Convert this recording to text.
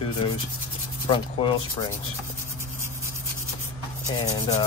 Those front coil springs. And